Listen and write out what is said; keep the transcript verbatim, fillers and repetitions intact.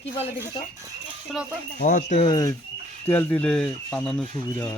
কি বলে দেখি তো, শোনো তো। ও, তেল দিলে বানানোর সুবিধা হয়।